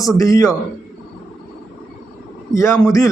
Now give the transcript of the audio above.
ध्येय यामधील.